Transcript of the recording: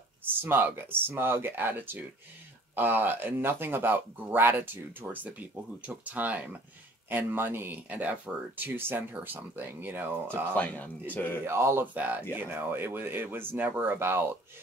Smug, smug attitude. And nothing about gratitude towards the people who took time and money and effort to send her something, you know. To plan, to all of that, you know. It was never about